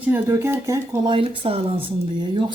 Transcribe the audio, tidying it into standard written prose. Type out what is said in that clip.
İçine dökerken kolaylık sağlansın diye. Yoksa